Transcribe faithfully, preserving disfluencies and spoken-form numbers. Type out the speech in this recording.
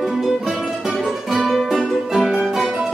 (no speech)